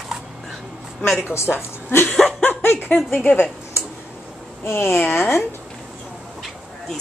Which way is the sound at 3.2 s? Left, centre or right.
Left.